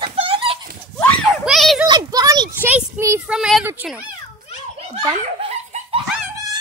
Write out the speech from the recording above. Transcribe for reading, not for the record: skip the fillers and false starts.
Wait, is it like Bonnie chased me from my other channel? Bonnie?